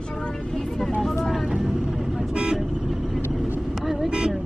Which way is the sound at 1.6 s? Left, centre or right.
Centre.